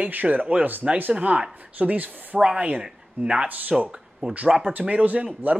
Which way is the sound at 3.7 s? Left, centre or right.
Centre.